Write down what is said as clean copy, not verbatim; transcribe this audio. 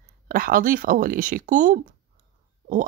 رح أضيف أول إشي كوب.